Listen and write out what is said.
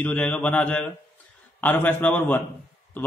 हो जाएगा, 1 आ जाएगा। Are of S बराबर 1, तो।